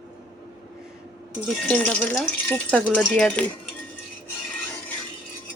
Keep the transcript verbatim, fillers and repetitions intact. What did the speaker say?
বিসমিল্লাহ বলে কোপ্তাগুলো দিয়া দিই।